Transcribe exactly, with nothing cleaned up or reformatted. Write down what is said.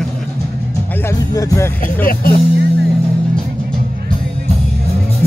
Ah, jij liep net weg.